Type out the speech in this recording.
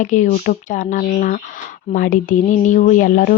YouTube ಚಾನಲ್ನ ಮಾಡಿದ್ದೀನಿ. ನೀವು ಎಲ್ಲರೂ.